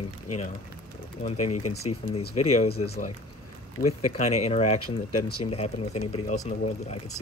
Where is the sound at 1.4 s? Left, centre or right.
Left.